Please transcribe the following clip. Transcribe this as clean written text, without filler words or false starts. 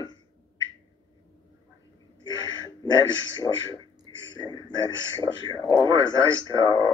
Ne bi se složio. Ne bi se složio. Ovo je zaista.